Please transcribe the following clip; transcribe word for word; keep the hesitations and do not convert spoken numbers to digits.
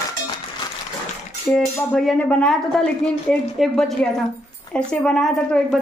ये एक बार भैया ने बनाया तो था, लेकिन एक एक बच गया था, ऐसे बनाया था तो एक बच।